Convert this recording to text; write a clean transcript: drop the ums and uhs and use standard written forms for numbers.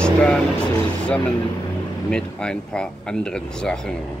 Dann zusammen mit ein paar anderen Sachen.